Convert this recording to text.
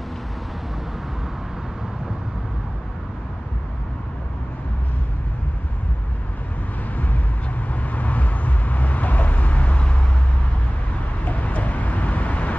(no speech)